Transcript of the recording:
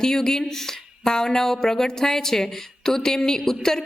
મધ્યયુગીન ભાવનાઓ પ્રગટ થાય છે, તો તેમની ઉત્તર.